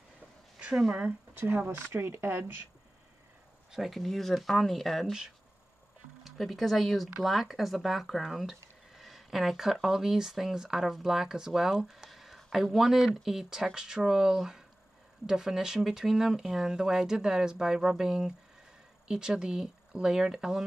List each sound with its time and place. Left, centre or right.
0.6 s speech: centre
1.5 s speech: right
3.7 s speech: centre
6.2 s speech: centre